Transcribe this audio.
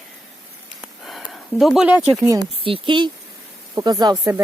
До болячок він стійкий, показав себе.